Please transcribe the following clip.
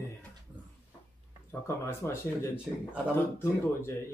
아까 말씀하신 이제 아담한 등도 이제.